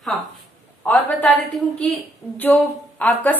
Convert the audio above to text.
हाँ, और बता देती हूँ कि जो आपका